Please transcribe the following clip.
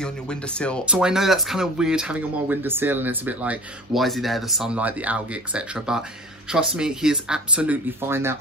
On your windowsill. So I know that's kind of weird having on my windowsill, and it's a bit like, why is he there, the sunlight, the algae, etc. But trust me, he is absolutely fine there.